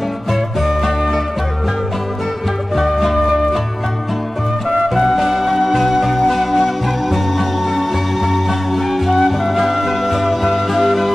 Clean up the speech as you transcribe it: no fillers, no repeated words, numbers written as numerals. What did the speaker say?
(no speech)